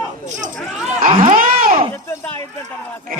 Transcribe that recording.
ఆహా!